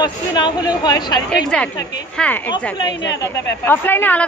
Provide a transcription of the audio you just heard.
Costly না হলেও হয়, শাড়িটাই এক্স্যাক্টলি, থাকে। হ্যাঁ, এক্স্যাক্টলি। অফলাইনে আলাদা ব্যাপার। অফলাইনে আলাদা।